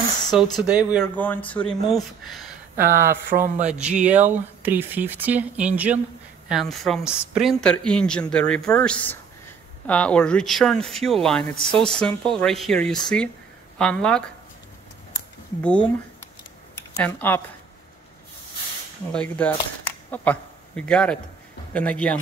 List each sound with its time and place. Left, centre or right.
0.3 s speech: centre
2.8 s speech: right
3.7 s speech: centre
16.9 s speech: centre
19.1 s a man's voice: centre